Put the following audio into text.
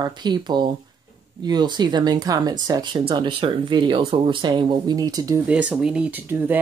Our people, you'll see them in comment sections under certain videos where we're saying, well, we need to do this and we need to do that.